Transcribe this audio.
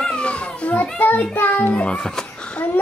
また歌う。うん、分かった。